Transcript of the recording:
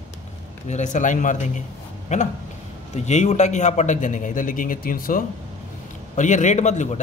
तो इधर ऐसा लाइन मार देंगे, है ना। तो यही उठा के यहाँ पटक देने का, इधर लिखेंगे 300, और ये रेट मत लिखो।